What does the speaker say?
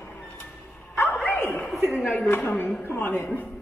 Oh, hey! I didn't know you were coming. Come on in.